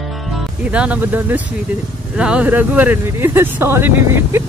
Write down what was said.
இதான் நம்ம தனுஷ் வீடு, ரகுவரன் வீடு, ஷாலினி வீடு.